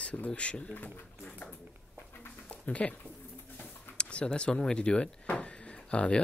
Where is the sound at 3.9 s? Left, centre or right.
Left.